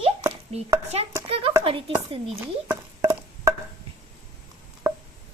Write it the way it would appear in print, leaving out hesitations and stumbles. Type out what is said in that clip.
మీకు చక్కగా ఫలితిస్తుంది ఇది.